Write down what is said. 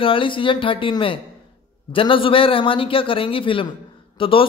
खिलाड़ी सीजन 13 में जन्नत जुबैर रहमानी क्या करेंगी फिल्म। तो दोस्तों।